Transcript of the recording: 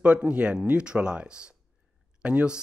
Button here, neutralize, and you'll